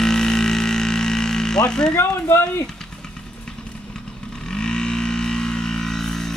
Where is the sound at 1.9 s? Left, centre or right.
Left.